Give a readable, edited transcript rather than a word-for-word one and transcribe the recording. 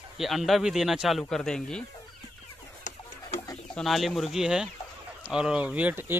ये अंडा भी देना चालू कर देंगी। सोनाली मुर्गी है और वेट।